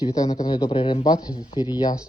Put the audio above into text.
Вітаю на каналі Добрий Рембат. В ефірі я,